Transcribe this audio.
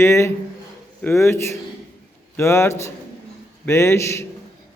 2, 3, 4, 5.